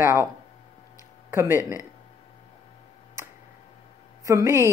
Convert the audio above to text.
About commitment. For me,